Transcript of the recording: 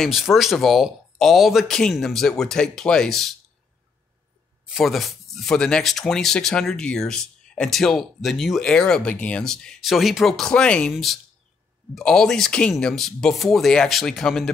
First of all, all the kingdoms that would take place for the next 2,600 years until the new era begins. So he proclaims all these kingdoms before they actually come into